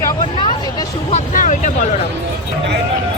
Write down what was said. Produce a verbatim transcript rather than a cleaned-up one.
জগন্নাথ, এটা সুভদ্রা, ওইটা বলরাম।